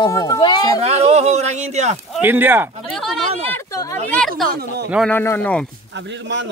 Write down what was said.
Cerrar ojo, gran India. India. Mejor abierto, abierto. No, no, no, no. Abrir mano.